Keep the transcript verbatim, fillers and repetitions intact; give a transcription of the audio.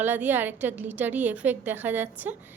দিয়ে আরেকটা glittery effect দেখা যাচ্ছে।